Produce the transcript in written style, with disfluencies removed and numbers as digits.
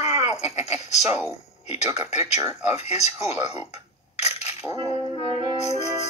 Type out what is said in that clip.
So he took a picture of his hula hoop.